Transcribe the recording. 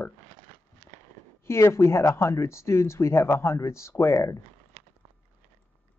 Here, if we had 100 students, we'd have 100 squared.